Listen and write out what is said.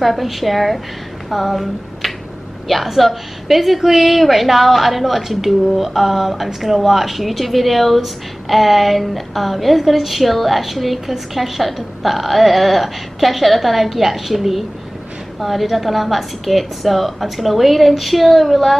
And share. Yeah, so basically right now I don't know what to do. I'm just gonna watch YouTube videos and yeah, just gonna chill actually, because Cash datang lagi actually. Dia datang lambat sikit, so I'm just gonna wait and chill, relax.